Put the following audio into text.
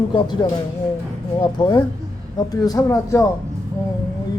아프잖아요. 아파, 예? 아프죠? 살아났죠?